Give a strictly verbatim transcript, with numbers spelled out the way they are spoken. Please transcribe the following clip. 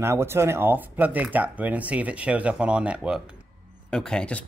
Now we'll turn it off, plug the adapter in and see if it shows up on our network. Okay, just